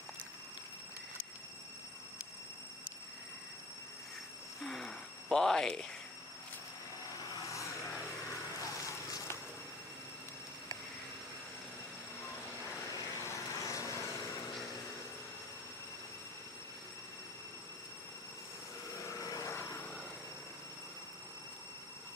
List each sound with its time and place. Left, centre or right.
4.6 s a sound: centre
7.2 s vehicle: left
12.9 s vehicle: left
18.9 s light engine: left
19.5 s vehicle: left